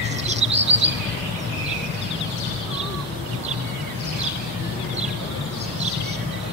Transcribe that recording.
(no speech)